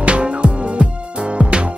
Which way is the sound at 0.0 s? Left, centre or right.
Right.